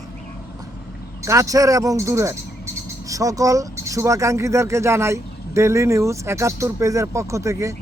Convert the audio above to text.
কাছের এবং দূরের সকল শুভাকাঙ্ক্ষীদেরকে জানাই ডেলি নিউজ ৭১ পেজের পক্ষ থেকে।